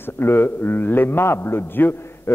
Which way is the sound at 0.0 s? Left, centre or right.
Left.